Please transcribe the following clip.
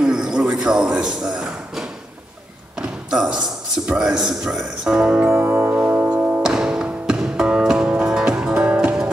What do we call this? Oh, surprise, surprise.